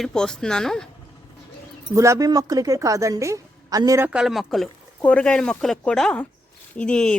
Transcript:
పోస్తున్నాను. గులాబీ మొక్కలకే కాదండి, అన్ని రకాల మొక్కలు, కూరగాయల మొక్కలకు కూడా ఇది.